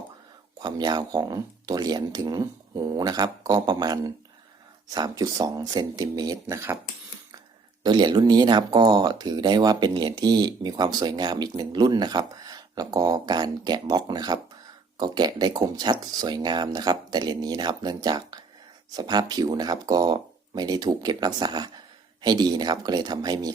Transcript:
ความยาวของตัวเหรียญถึงหูนะครับ ก็ประมาณ 3.2 เซนติเมตรนะครับ โดยเหรียญรุ่นนี้นะครับก็ถือได้ว่าเป็นเหรียญที่มีความสวยงามอีกหนึ่งรุ่นนะครับ แล้วก็การแกะบล็อกนะครับ ก็แกะได้คมชัดสวยงามนะครับ แต่เหรียญนี้นะครับ เนื่องจาก สภาพผิวนะครับ ก็ไม่ได้ถูกเก็บรักษา ให้ดีนะครับ ก็เลยทำให้มี